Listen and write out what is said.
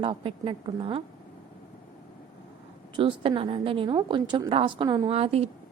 పెట్టినట్టున్నా. చూస్తున్నానండి నేను, కొంచెం రాసుకున్నాను. అది.